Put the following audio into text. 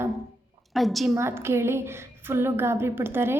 ಅಜ್ಜಿ ಮಾತು ಕೇಳಿ ಫುಲ್ಲು ಗಾಬರಿ ಪಡ್ತಾರೆ.